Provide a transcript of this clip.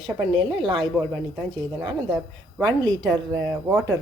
பண்ணையில் எல்லாம் ஐபால் பண்ணி தான் செய்தேன் நான். அந்த 1 லிட்டர் வாட்டர்.